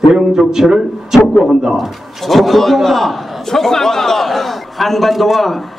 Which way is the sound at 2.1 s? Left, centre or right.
Centre.